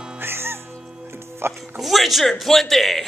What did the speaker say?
Fucking cool. Richard Puente!